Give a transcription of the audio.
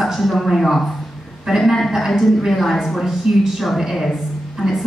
Such a long way off, but it meant that I didn't realise what a huge job it is, and it's